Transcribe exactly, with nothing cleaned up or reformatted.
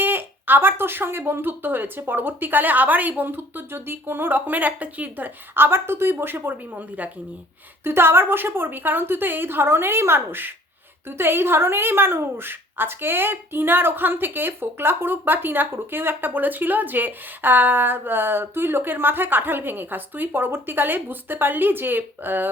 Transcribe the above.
আবার তোর সঙ্গে বন্ধুত্ব হয়েছে, পরবর্তীকালে আবার এই বন্ধুত্ব যদি কোনো রকমের একটা চির ধরে, আবার তো তুই বসে পড়বি মন্দিরাকে নিয়ে, তুই তো আবার বসে পড়বি, কারণ তুই তো এই ধরনেরই মানুষ, তুই তো এই ধরনেরই মানুষ। আজকে টিনার ওখান থেকে ফোকলা করুক বা টিনা করুক, কেউ একটা বলেছিল যে তুই লোকের মাথায় কাঁঠাল ভেঙে খাস, তুই পরবর্তীকালে বুঝতে পারলি যে।